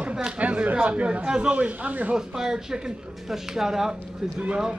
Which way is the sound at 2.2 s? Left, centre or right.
Centre.